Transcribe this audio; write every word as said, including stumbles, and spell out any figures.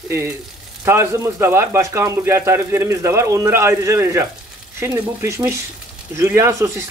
E, tarzımız da var. Başka hamburger tariflerimiz de var. Onları ayrıca vereceğim. Şimdi bu pişmiş jülyen sosis.